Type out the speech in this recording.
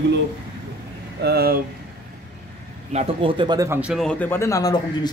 এগুলো নাটকও হতে পারে, ফাংশনও হতে পারে, নানা রকম জিনিস।